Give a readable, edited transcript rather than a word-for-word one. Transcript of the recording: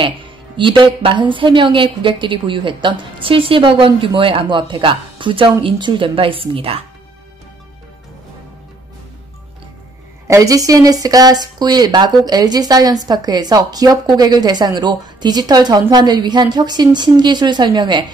243명의 고객들이 보유했던 70억 원 규모의 암호화폐가 부정 인출된 바 있습니다. LG CNS가 19일 마곡 LG 사이언스파크에서 기업 고객을 대상으로 디지털 전환을 위한 혁신 신기술 설명회.